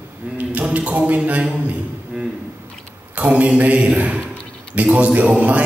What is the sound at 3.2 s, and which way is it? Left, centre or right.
A man's voice, right.